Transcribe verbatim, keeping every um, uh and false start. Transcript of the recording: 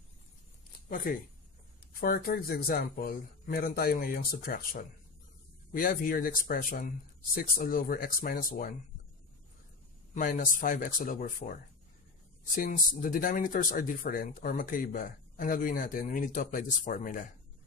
Okay, for our third example, meron tayo ngayong subtraction. We have here the expression six all over x minus one minus five x all over four. Since the denominators are different or magkaiba, ang gagawin natin, we need to apply this formula.